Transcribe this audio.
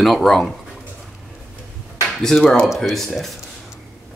Not wrong. This is where I would poo, Steph.